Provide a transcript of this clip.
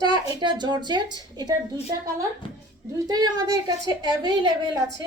এটা জর্জেট, এটার দুইটা কালার, দুইটাই আমাদের কাছে অ্যাভেলেবেল আছে।